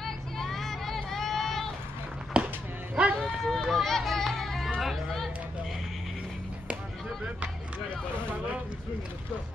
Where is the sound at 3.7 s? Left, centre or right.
Centre.